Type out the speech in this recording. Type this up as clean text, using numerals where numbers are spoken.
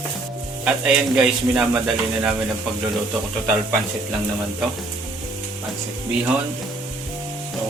At ayan guys, minamadali na namin ang pagluluto ko. Total pansit lang naman to. Pansit bihon. So,